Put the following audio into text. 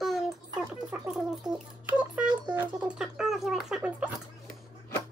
And so as before, we're going to use the fluted side, and you're going to cut all of your flat ones first.